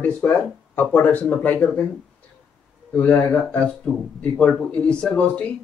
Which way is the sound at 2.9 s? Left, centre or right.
Left.